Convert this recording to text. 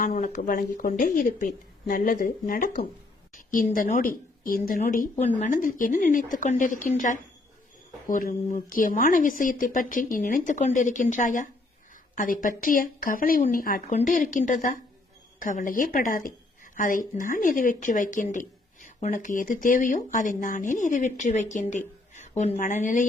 நான் உனக்கு வழங்கிக் கொண்டே இருப்பேன். நல்லது நடக்கும். இந்த நொடி உன் மனதில் என்ன நினைத்துக் கொண்டிருக்கின்றாய்? ஒரு முக்கியமான விஷயத்தை பற்றி நீ நினைத்துக் கொண்டிருக்கின்றாயா? அதை பற்றிய கவலை உன்னை ஆட்கொண்டு இருக்கின்றதா? கவலையே படாதே, அதை நான் நிறைவேற்றி வைக்கின்றேன். உனக்கு எது தேவையோ அதை நானே நிறைவேற்றி வைக்கின்றேன். உன் மனநிலையை